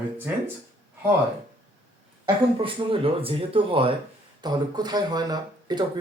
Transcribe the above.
Change হয়। এখন প্রশ্ন হইল, যেহেতু হয় তাহলে কোথায় হয় না? এটাও।